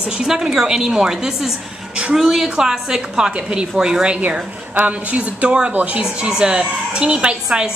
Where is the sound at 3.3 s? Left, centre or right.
Right.